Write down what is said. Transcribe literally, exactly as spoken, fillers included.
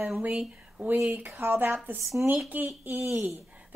And we, we call that the sneaky E.